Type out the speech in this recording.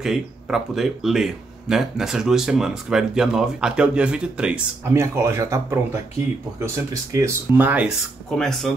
Para poder ler, né? Nessas 2 semanas, que vai do dia 9 até o dia 23. A minha cola já tá pronta aqui, porque eu sempre esqueço, mas começando